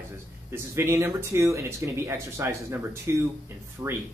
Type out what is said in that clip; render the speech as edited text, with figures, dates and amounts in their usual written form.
This is video number 2, and it's going to be exercises number 2 and 3.